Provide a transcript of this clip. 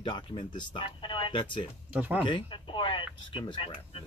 Document this stop. That's it. That's fine. Okay? Just give me this crap.